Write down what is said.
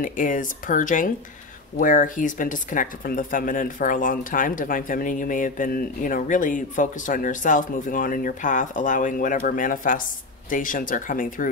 Is purging, where he's been disconnected from the feminine for a long time. Divine Feminine, you may have been, you know, really focused on yourself, moving on in your path, allowing whatever manifestations are coming through.